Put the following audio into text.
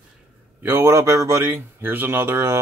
Yo, what up, everybody? Here's another